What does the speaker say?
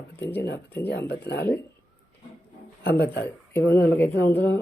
45 45 54 56. இப்போ வந்து நமக்கு எத்தனை வந்துடும்?